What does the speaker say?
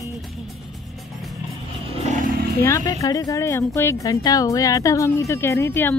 यहाँ पे खड़े खड़े हमको 1 घंटा हो गया था। मम्मी तो कह रही थी हम।